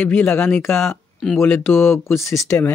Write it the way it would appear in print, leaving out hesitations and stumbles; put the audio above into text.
ये भी लगाने का बोले तो कुछ सिस्टम है।